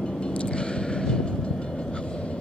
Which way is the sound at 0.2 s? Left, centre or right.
Left.